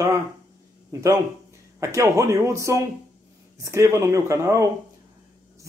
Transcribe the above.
Então, aqui é o Rony Hudson. Inscreva no meu canal.